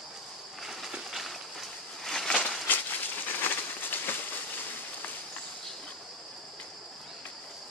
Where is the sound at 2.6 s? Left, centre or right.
Left.